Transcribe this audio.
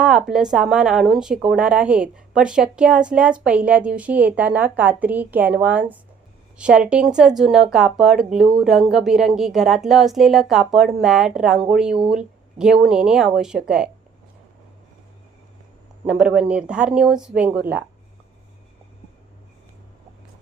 आपलं सामान आणून शिकवणार आहेत, पण शक्य असल्यास पहिल्या दिवशी येताना कात्री, कॅनव्हास, शर्टिंगचं जुनं कापड, ग्लू, रंगबिरंगी घरातलं असलेलं कापड, मॅट, रांगोळी, ऊल घेऊन येणे आवश्यक आहे. नंबर 1 निर्धार न्यूज, वेंगुर्ला.